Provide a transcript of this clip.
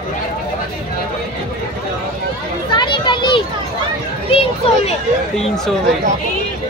सारी गली 300 में। 300 में।